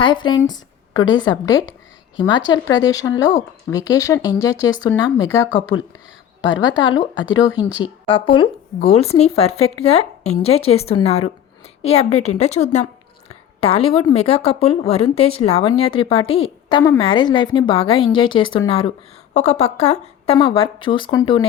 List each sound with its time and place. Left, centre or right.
0.0 s a woman's voice: centre
16.2 s a woman's voice: left
17.0 s a woman's voice: centre